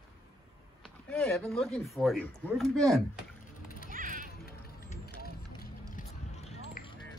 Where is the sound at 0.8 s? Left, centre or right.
Centre.